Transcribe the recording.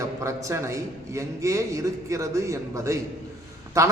பிரச்சனை எங்கே இருக்கிறது என்பதை.